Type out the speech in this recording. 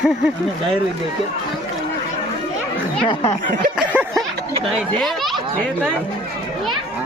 અમે ડાયરી દે કે કઈ છે? છે કઈ?